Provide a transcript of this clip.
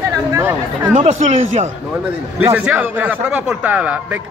El nombre es suyo, licenciado. Noel Medina. Licenciado, en la prueba aportada,